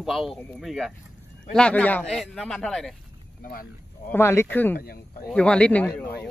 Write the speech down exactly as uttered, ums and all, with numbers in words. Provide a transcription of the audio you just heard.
เบาของผมอีกอะ ลากยาว เอ๊ะน้ำมันเท่าไหร่เนี่ย น้ำมัน ประมาณลิตรครึ่ง ยัง อยู่ประมาณลิตรหนึ่ง น้อย